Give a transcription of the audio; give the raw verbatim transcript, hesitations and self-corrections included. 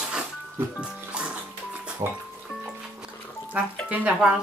好，来，给你点花生。